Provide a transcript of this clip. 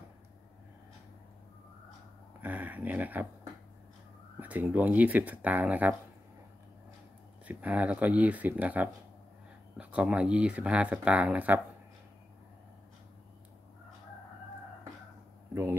เนี่ยนะครับ มาถึงดวง20สตางค์นะครับ15แล้วก็20นะครับ แล้วก็มา25สตางค์นะครับ ดวง